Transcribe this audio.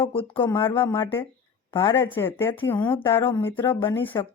કૂદકો મારવા માટે ભારે છે, તેથી હું તારો મિત્ર બની શકતો.